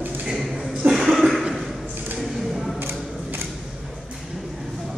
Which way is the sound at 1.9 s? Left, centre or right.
Right.